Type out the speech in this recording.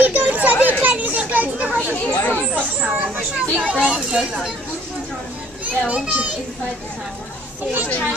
Go inside Big Ben and then go to the house. Big Ben goes to the 14-ton bell which is inside the tower.